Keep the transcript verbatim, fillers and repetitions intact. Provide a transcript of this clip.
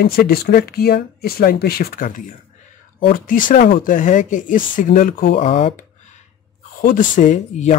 से डिस्कनेक्ट किया, इस लाइन पे शिफ्ट कर दिया। और तीसरा होता है कि इस सिग्नल को आप ख़ुद से यहाँ।